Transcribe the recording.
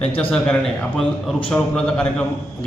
त्यांच्या सहकार्याने आपण वृक्षारोपणाचा कार्यक्रम.